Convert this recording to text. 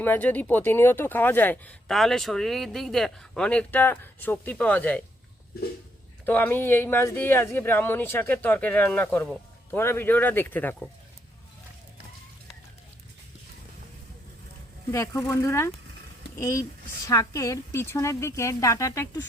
মাছ যদি প্রতিনিয়ত খাওয়া যায় তাহলে শরীরের দিক দিয়ে অনেকটা শক্তি পাওয়া যায়। তো আমি এই মাছ দিয়ে আজকে ব্রাহ্মণী শাকের তরকারি রান্না করব। তোমরা ভিডিওটা দেখতে থাকো। দেখো বন্ধুরা, এই শাকের পিছনের দিকে ডাঁটাটা একটু